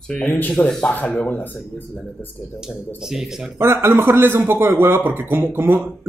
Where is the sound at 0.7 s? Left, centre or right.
Centre.